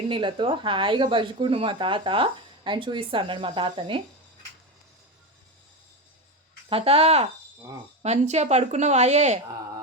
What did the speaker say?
నీళ్ళతో హాయిగా బజుకుండు మా తాత. ఆయన చూపిస్తాను మా తాతని. తాత, మంచిగా పడుకున్నావాయే?